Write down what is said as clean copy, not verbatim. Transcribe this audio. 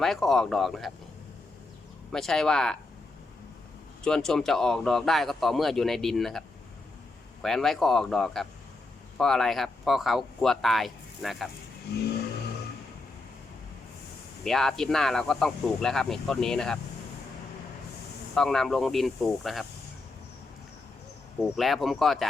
ไว้ก็ออกดอกนะครับ ไม่ใช่ว่า ชวนชมจะออกดอกได้ก็ต่อเมื่ออยู่ในดินนะครับ แขวนไว้ก็ออกดอกครับ เพราะอะไรครับ เพราะเขากลัวตายนะครับ เดี๋ยวอาทิตย์หน้าเราก็ต้องปลูกแล้วครับนี่ต้นนี้นะครับ ต้องนำลงดินปลูกนะครับ ปลูกแล้วผมก็จะ